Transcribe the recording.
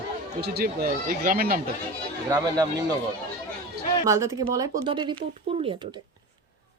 বলছি যে এই গ্রামের নামটা কি? গ্রামের নাম নিমনগর। মালদা থেকে বলাই পোদ্দারের রিপোর্ট, পুরুলিয়া টুডে।